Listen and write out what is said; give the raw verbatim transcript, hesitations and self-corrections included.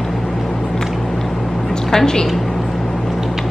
It's crunchy.